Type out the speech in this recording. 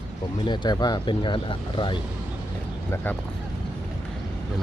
ผมไม่แน่ใจว่าเป็นงานอะไร นะครับ